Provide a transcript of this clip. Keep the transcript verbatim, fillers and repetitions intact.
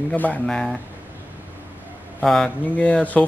Các bạn là à, những cái số.